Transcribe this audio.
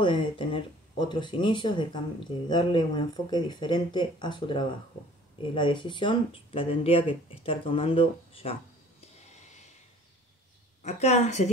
De tener otros inicios, de darle un enfoque diferente a su trabajo. La decisión la tendría que estar tomando ya. Acá se